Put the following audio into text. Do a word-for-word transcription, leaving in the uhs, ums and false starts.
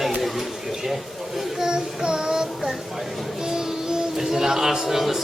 Girdiğimiz köşe. Mesela Arsenal'ın.